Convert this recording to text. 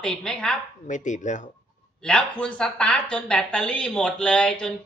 ติดไหมครับ ไม่ติดแล้ว แล้วคุณสตาร์ทจนแบตเตอรี่หมดเลยจน